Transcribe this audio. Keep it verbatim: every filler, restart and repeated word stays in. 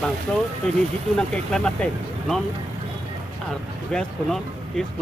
Bangso pini jitu nang ke klamate non west non east.